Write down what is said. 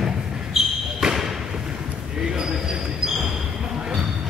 Here you go, next.